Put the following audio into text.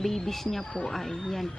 Babies niya po ay yan.